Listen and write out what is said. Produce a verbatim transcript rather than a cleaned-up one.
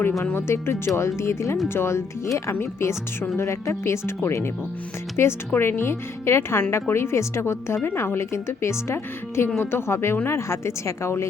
পরিমাণ মতো একটু জল দিয়ে দিলাম। জল দিয়ে আমি পেস্ট সুন্দর একটা পেস্ট করে নেব। পেস্ট করে নিয়ে এটা ঠান্ডা করেই পেস্টটা করতে হবে, না হলে কিন্তু পেস্টটা ঠিক মতো হবেও না আর হাতে ছ্যাঁকাও।